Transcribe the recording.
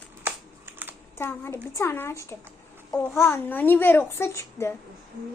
Tamam, hadi bir tane açtık. Oha, Nani ve Rosa çıktı.